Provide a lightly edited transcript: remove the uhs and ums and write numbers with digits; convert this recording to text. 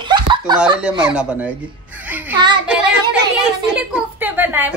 तुम्हारे लिए मैना बनाएगी। हाँ, मैंने अपने लिए इसीलिए कोफ्ते बनाए।